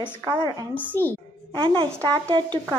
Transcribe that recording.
Just color and see. And I started to color.